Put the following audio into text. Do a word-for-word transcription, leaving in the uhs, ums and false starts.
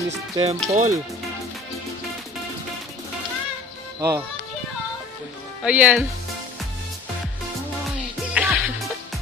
Temple. Oh. Ayan.